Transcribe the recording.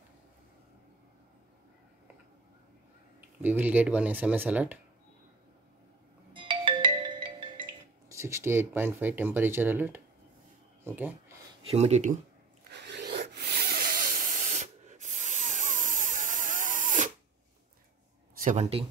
We will get one SMS alert. 68.5 temperature alert. Okay, humidity. 70.